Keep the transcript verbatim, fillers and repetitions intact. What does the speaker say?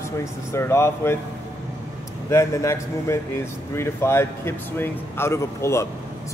Swings to start off with. Then the next movement is three to five kip swings out of a pull-up.